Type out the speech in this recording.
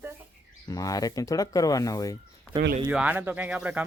મારે કંઈ થોડાક કરવાના હોય. ફેમિલી, આને તો કંઈક આપણે કામ.